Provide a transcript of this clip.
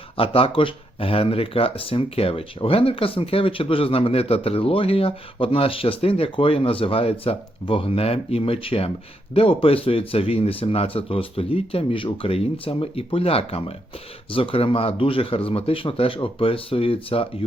А також Генрика Сенкевича. У Генрика Сенкевича дуже знаменита трилогія, одна з частин якої називається «Вогнем і мечем», де описуються війни 17 століття між українцями і поляками. Зокрема, дуже харизматично теж описується